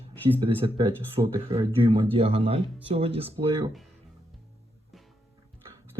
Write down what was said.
6,55 дюйма діагональ цього дисплею.